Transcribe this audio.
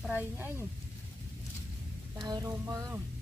ព្រៃអីដើររមើល។